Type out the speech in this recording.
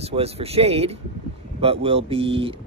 This was for shade, but will be